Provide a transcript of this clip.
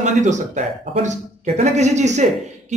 संबंधित हो सकता है। अपन कहते हैं ना किसी चीज से कि।